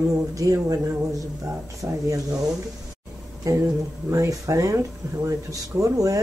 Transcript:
Moved here when I was about 5 years old, and my friend I went to school with.